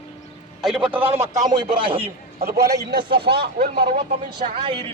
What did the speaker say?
അതിൽ പെട്ടതാണ് മക്കാമു ഇബ്രാഹിം. അതുപോലെ ഇന്ന സഫ വൽ മർവത മിൻ.